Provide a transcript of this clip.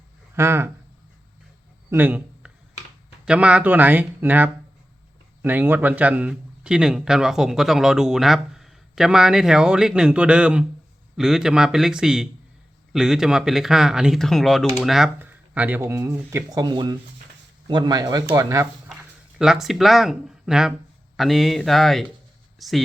5 1 จะมาตัวไหนนะครับ ในงวดวันจันทร์ที่1ธันวาคมก็ต้องรอดูนะครับ จะมาในแถวเลข1ตัวเดิม หรือจะมาเป็นเลข4หรือจะมาเป็นเลข5อันนี้ต้องรอดูนะครับเดี๋ยวผมเก็บข้อมูล งวดใหม่เอาไว้ก่อนนะครับ หลัก10ล่างนะครับ อันนี้ได้